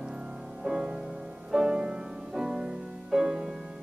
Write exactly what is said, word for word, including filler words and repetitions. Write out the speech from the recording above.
(no speech)